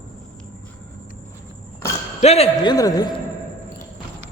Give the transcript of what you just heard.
రే రే, ఏంద్రది?